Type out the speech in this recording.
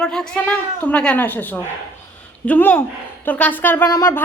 ঠাকছে না, তোমরা কেন এসেছো? জুম্মু, তোর কাজ কারবার আমার।